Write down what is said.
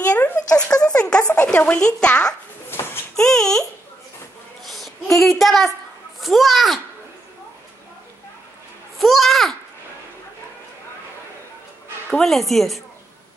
Enseñaron muchas cosas en casa de tu abuelita. ¿Sí? Que gritabas ¡Fuá! ¡Fuá! ¿Cómo le hacías?